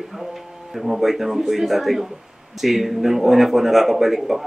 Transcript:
Mabait naman po yung tatay ko po. Kasi nung una po nakakabalik pa.